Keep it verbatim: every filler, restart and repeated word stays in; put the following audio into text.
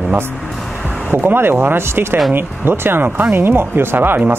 ります。ここまでお話ししてきたように、どちらの管理にも良さがあります。